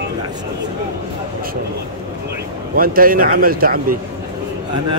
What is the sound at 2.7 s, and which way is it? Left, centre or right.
A man's voice, right.